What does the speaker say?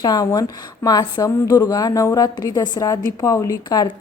Shravan Masam, Durga Navratri, Dussehra, Deepavali, Kartik.